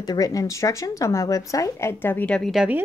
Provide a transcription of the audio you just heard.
The written instructions on my website at www.